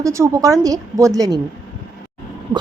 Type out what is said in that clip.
কিছু উপকরণ দিয়ে বদলে নিন।